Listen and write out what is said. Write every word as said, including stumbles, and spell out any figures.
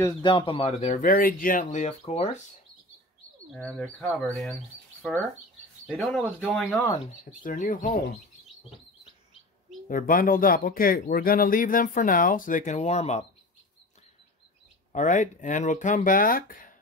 Just dump them out of there, very gently, of course. And they're covered in fur. They don't know what's going on. It's their new home. They're bundled up. Okay, we're gonna leave them for now so they can warm up. All right, and we'll come back.